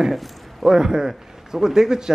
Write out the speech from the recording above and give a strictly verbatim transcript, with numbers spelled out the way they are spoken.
おいおいおい、そこ出口じゃ。